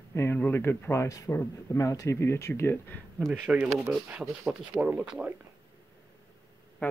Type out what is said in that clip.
and really good price for the amount of TV that you get. Let me show you a little bit of what this water looks like. Now,